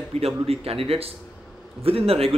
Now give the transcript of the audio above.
PWD candidates within the